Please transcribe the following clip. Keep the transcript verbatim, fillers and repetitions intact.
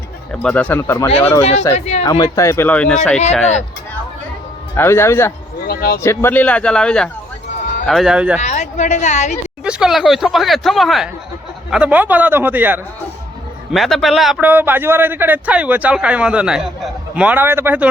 એ બધા છે ને તરમાલિયા વાળા હોય ને સાઈડ આમ જ થાય, પેલા હોય ને સાઈડ થાય. આવી જા, આવી જા, સીટ બદલી લા, ચાલ આવી જા, આવી જા, આવી જા. આવા જ પડે તો આવી જ. પિસ્કોલ લાખો ઇથો બાગે ઇથો બહાય. આ તો બહુ બધા તો હોતી યાર. મેં તો પહેલા આપણો બાજુવાળા નીકળે થાય હોય, ચાલ કાંઈ વાંધો નહીં, મોડ આવે તો પછી તું.